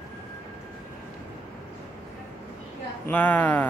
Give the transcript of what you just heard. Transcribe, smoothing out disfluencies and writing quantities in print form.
Nah.